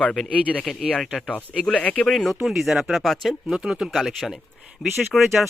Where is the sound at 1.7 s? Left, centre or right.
Left.